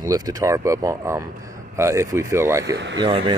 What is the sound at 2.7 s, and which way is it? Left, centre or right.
Speech, right.